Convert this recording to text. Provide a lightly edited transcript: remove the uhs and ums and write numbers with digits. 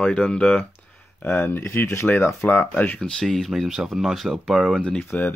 Hide under. And if you just lay that flat, as you can see, he's made himself a nice little burrow underneath there.